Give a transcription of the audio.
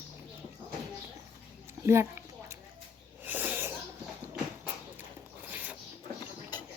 เลือด